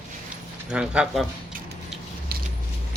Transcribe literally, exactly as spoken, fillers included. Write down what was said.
ห่างคักก่อน.